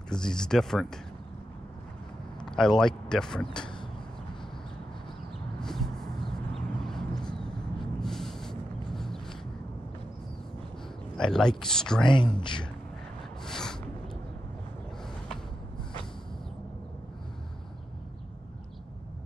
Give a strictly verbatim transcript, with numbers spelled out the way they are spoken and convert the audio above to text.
'Cause he's different. I like different. I like strange.